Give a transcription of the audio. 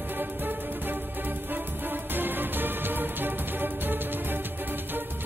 (no speech)